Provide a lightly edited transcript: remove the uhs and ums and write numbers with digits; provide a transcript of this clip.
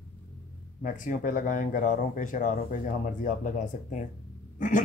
मैक्सियों पे लगाएं, गरारों पे, शरारों पे, जहाँ मर्ज़ी आप लगा सकते हैं।